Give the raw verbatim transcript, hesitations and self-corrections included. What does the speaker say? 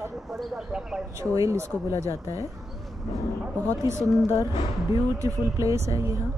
छोइल इसको बोला जाता है। बहुत ही सुंदर ब्यूटीफुल प्लेस है यहाँ।